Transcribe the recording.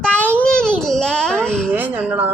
കഴിഞ്ഞില്ലേ? കഴിഞ്ഞ് ഞങ്ങൾ.